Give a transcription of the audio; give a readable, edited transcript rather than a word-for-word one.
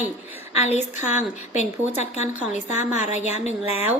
อลิสคังเป็นผู้จัดการของลิซ่ามาระยะหนึ่งแล้ว